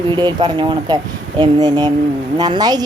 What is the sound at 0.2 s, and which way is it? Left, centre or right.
A woman's voice, centre.